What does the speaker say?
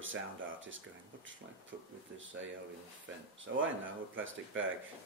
Sound artist going, what shall I put with this Aeolian fence? Oh, I know, a plastic bag.